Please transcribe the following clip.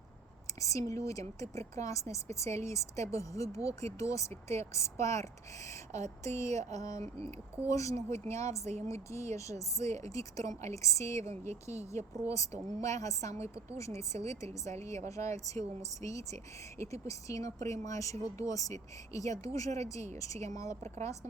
Всім людям, ти прекрасний спеціаліст, в тебе глибокий досвід, ти експерт, ти кожного дня взаємодієш з Віктором Алєксєєвим, який є просто мега самий потужний цілитель, взагалі, я вважаю, в цілому світі, і ти постійно приймаєш його досвід. І я дуже радію, що я мала прекрасну